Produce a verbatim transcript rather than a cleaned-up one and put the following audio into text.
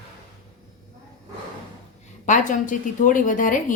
પાંચ ચમચીથી થોડી વધારે.